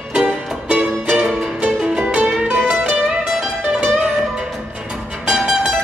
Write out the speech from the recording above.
(no speech)